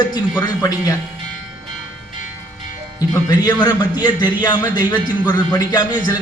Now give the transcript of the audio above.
தெய்வத்தின் குரல் படிங்க. இப்ப பெரியவரை பத்தியே தெரியாம தெய்வத்தின் குரல் படிக்காம சில